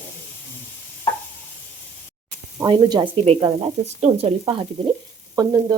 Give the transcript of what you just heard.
Oil ಜಾಸ್ತಿ ಬೇಕಾಗಲ್ಲ, just ಒಂದು ಸ್ವಲ್ಪ ಹಾಕಿದ್ದೀನಿ. ಒಂದೊಂದು.